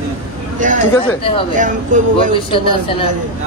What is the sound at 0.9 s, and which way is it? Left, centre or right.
Speech, centre.